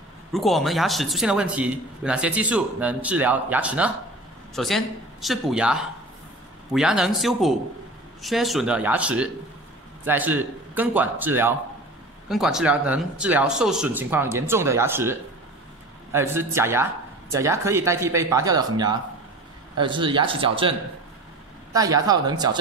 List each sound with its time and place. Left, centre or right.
0.3 s speech: centre
21.7 s speech: centre